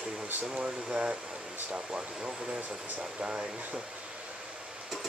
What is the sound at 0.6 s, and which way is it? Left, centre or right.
Speech, right.